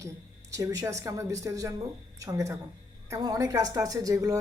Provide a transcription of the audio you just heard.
কি, সে বিষয়ে আজকে আমরা বিস্তারিত জানবো, সঙ্গে থাকুন। এমন অনেক রাস্তা আছে যেগুলো।